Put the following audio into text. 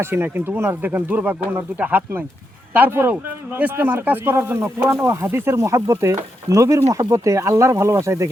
আসি না, কিন্তু ওনার দেখেন দুর্ভাগ্য, ওনার দুটা হাত নাই। তারপরেও ইজতেমার কাজ করার জন্য কোরআন ও হাদিসের মহাব্বতে, নবীর মহাব্বতে, আল্লাহর ভালোবাসায় দেখেন।